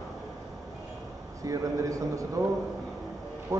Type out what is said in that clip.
Sigue renderizándose todo.